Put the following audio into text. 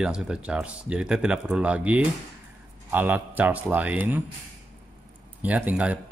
Langsung kita charge. Jadi kita tidak perlu lagi alat charge lain ya, tinggal.